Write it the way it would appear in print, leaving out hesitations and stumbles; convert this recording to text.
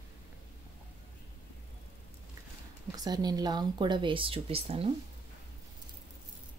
ఒకసారి నేను లాంగ్ కూడా వేసి చూపిస్తాను.